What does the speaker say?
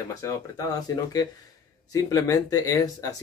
Demasiado apretada, sino que simplemente es así.